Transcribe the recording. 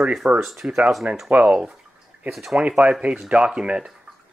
31st, 2012. It's a 25-page document.